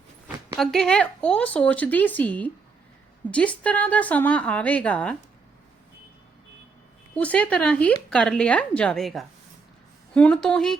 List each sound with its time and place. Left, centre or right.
0.5 s speech: centre
7.2 s speech: centre